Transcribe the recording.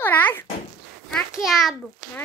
Hackeado.